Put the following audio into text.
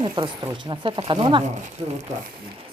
Не прострочена, це така. Ну вона Ага, це отак.